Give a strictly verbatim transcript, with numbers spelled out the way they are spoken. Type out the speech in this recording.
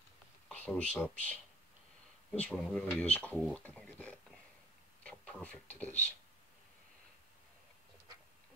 Close-ups. This one really is cool looking. Look at that. How perfect it is.